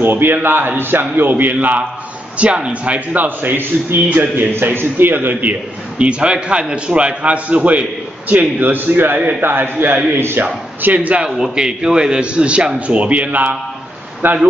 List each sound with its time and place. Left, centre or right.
0.0 s a man's voice: right
10.4 s a man's voice: right
11.5 s a man's voice: centre
14.2 s a man's voice: right